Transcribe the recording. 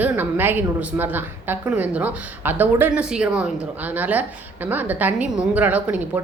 நம்ம Maggi noodles மாதிரி தான் டக்குன்னு வெந்துடும். அதை விட இன்னும் சீக்கிரமாக வெந்துடும். அதனால் நம்ம அந்த தண்ணி முங்குற அளவுக்கு நீங்கள் போட்டு.